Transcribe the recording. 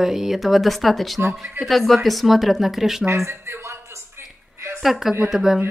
И этого достаточно. Итак, гопи смотрят на Кришну так, как будто бы